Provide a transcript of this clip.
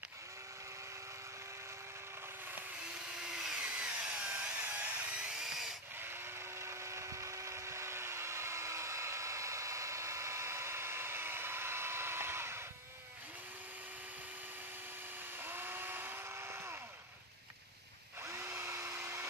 (no speech)